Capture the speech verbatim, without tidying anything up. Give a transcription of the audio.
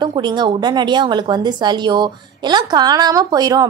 குடிங்க. உடனடியாக உங்களுக்கு வந்து சளியோ எல்லாம் காணாமல் போயிடும்.